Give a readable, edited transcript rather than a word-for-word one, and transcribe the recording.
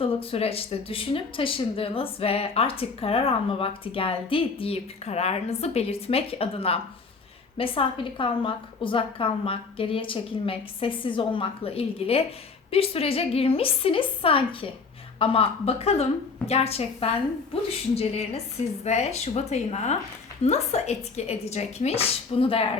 Haftalık süreçte düşünüp taşındığınız ve artık karar alma vakti geldi deyip kararınızı belirtmek adına mesafeli kalmak, uzak kalmak, geriye çekilmek, sessiz olmakla ilgili bir sürece girmişsiniz sanki. Ama bakalım gerçekten bu düşünceleriniz sizde Şubat ayına nasıl etki edecekmiş, bunu değerlendirelim.